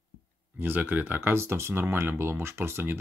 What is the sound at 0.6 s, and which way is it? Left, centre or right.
Speech, right.